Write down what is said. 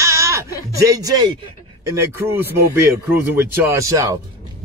JJ in that cruise mobile, cruising with Charles Shaw.